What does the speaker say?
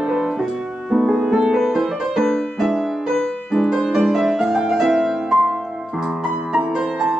(no speech)